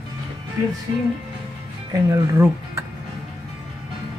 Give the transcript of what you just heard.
Piercing en el ruc.